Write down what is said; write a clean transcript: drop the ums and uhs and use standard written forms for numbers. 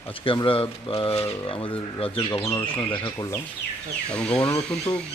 আজকে আমরা আমাদের রাজ্যের গভর্নরের সঙ্গে দেখা করলাম এবং গভর্নর অত্যন্ত